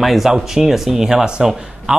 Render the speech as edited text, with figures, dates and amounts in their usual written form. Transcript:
Mais altinho assim em relação ao